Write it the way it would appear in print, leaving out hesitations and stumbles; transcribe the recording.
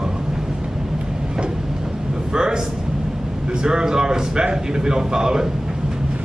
The first deserves our respect, even if we don't follow it.